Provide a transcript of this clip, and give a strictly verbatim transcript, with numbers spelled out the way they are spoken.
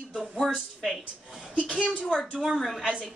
The worst fate. He came to our dorm room as a